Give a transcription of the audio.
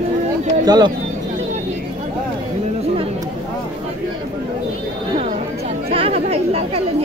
चलो। हाँ भाई।